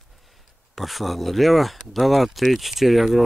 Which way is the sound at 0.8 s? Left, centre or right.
Centre.